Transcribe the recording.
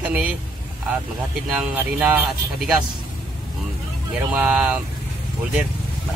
Kami at maghatid ng harina at saka bigas. Merong mga holder.